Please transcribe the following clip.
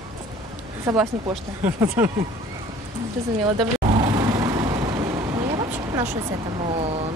За власні кошти. Зрозуміло. Добре. Ну, я вообще отношусь к этому.